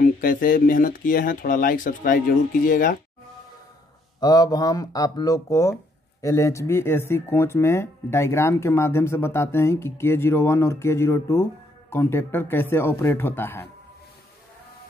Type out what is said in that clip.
हम कैसे मेहनत किए हैं, थोड़ा लाइक सब्सक्राइब जरूर कीजिएगा। अब हम आप लोग को LHB AC coach में डायग्राम के माध्यम से बताते हैं कि K01 और K02 contactor कैसे ऑपरेट होता है।